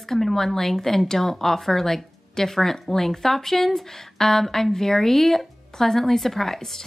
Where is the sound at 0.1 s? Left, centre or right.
Centre.